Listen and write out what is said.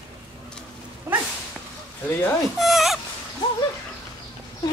លីអើយ។